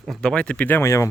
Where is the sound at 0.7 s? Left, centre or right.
Left.